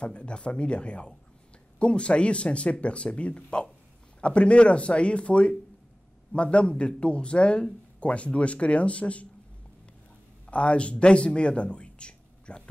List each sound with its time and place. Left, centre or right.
0.0 s speech: left
10.4 s a man's voice: left